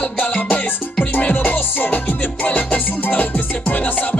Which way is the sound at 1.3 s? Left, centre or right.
Left.